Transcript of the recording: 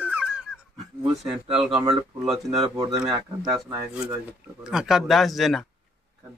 ମୁଁ central government ଫୁଲ ଚିହ୍ନରେ vote ଦେମି, ଆକାଶ ଦାସ ନାୟକକୁ ଜୟଯୁକ୍ତ କରିବି। ଆକାଶ ଦାସ ଜେନା।